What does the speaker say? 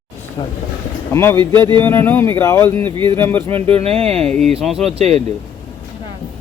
అమ్మ, విద్యా దీవెనను మీకు రావాల్సింది ఫీజు రింబర్స్మెంట్ని ఈ సంవత్సరం వచ్చేయండి.